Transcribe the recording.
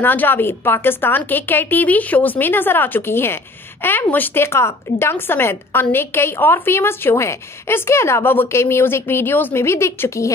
जावेद पाकिस्तान के कई TV shows में नजर आ चुकी हैं। एम मुश्तिका, डंक समेत अन्य कई और फेमस शो हैं। इसके अलावा वो कई म्यूजिक वीडियोस में भी दिख चुकी हैं।